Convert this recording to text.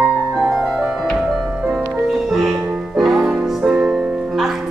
Plié, 1, 8.